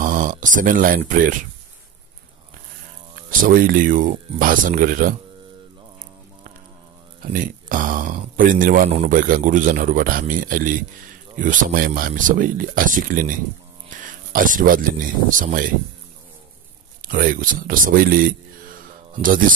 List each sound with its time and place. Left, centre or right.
0.0 s speech: right
3.2 s speech: right
7.2 s speech: right
17.0 s speech: right